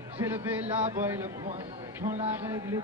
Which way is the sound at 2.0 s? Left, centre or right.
Centre.